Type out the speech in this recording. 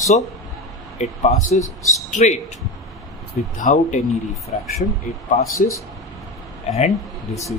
So it passes straight without any refraction. It passes, and this is